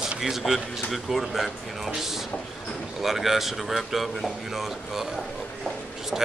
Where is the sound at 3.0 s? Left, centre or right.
Centre.